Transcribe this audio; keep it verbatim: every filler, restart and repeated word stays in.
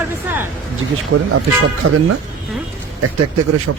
Sir? জিজ্ঞেস করেন, আপনি সব খাবেন না? হ্যাঁ। একটা একটা করে সব।